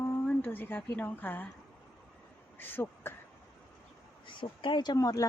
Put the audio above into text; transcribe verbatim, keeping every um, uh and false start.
นดูสิคะพี่น้องคะ สุก สุกใกล้จะหมดแล้ว